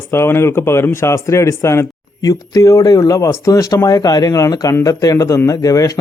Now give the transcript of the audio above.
പ്രസ്താവനകൾക്ക് പകരം ശാസ്ത്രീയ അടിസ്ഥാനത്തിൽ യുക്തിയോടെയുള്ള വസ്തുനിഷ്ഠമായ കാര്യങ്ങളാണ് കണ്ടെത്തേണ്ടതെന്ന് ഗവേഷണ.